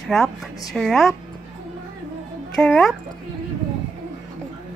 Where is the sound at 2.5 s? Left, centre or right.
Centre.